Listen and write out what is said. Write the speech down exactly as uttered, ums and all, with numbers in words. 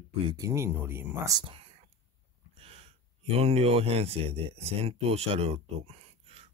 府行きに乗ります。よん両編成で先頭車両と。